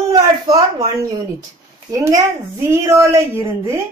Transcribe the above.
Downward for 1 unit. எங்க? ஜீரோல இருந்து.